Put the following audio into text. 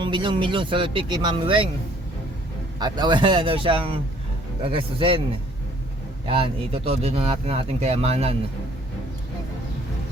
Milyong-milyon sa lapi kay Mami Weng. At wala na daw siyang gagastusin. Yan, itotodo na natin ang ating kayamanan.